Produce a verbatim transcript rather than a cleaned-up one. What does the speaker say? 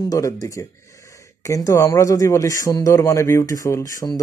সুন্দরের দিকে। কিন্তু আমরা যদি বলি সুন্দর মানে বিউটিফুল, সুন্দর।